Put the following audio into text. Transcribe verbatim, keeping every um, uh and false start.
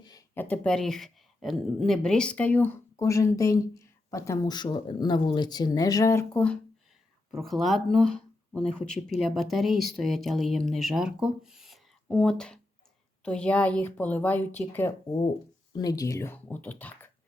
Я тепер їх е, не бризкаю кожен день, тому що на вулиці не жарко, прохладно. Вони хоч і біля батареї стоять, але їм не жарко. От, то я їх поливаю тільки у неділю. От отак.